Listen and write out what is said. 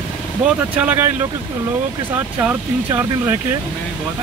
बहुत अच्छा लगा इन लोगों के साथ 3-4 दिन रह के।